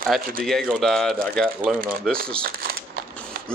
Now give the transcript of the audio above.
After Diego died, I got Luna. This is